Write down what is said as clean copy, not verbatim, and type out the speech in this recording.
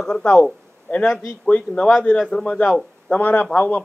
કરતા હો એનાથી કોઈક નવા દેરાસરમાં જાઓ, તમારા ભાવમાં.